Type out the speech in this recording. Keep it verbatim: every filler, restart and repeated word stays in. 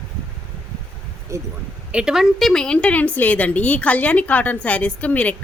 ఇదిగోండి, ఎటువంటి మెయింటెనెన్స్ లేదండి ఈ కళ్యాణి కాటన్ శారీస్కి. మీరు.